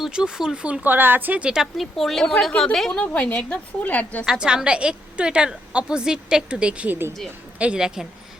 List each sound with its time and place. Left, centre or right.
0.0 s a woman's voice: centre
1.8 s a woman's voice: centre
2.5 s a woman's voice: centre
2.7 s a woman's voice: centre
3.0 s a woman's voice: centre
4.3 s a woman's voice: centre
7.6 s a woman's voice: centre